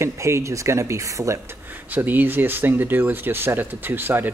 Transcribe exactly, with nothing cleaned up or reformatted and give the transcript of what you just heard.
Page is gonna be flipped. So the easiest thing to do is just set it to two-sided.